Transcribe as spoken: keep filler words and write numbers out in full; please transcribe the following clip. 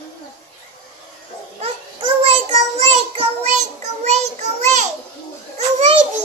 Go away, go away, go away, go away, go away. Go away.